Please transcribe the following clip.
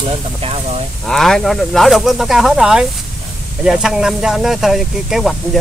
Lên tầm cao rồi. À, nó lỡ đục lên tầm cao hết rồi. Bây giờ sang năm cho nó thôi cái kế hoạch.